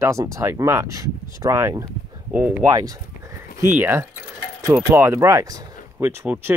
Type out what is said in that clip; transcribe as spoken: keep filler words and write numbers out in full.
Doesn't take much strain or weight here to apply the brakes, which will chew.